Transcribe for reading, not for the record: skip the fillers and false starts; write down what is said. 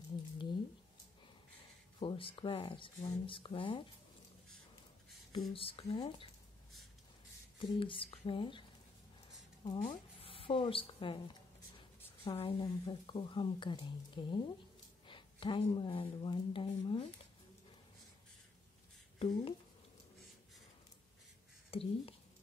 लेंगे 4 squares, 1 square, 2 square, 3 square और 4 square. 5 number को हम करेंगे diamond, 1 diamond, 2, 3।